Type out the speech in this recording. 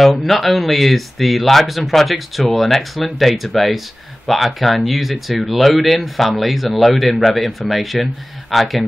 So not only is the Libraries and Projects tool an excellent database, but I can use it to load in families and load in Revit information. I can